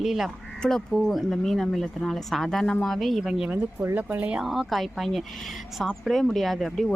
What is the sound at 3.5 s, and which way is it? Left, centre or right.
Speech, right.